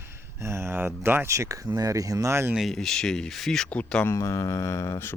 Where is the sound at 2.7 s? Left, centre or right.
Centre.